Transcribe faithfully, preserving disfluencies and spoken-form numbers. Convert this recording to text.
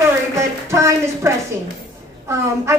Sorry, but time is pressing. Um, I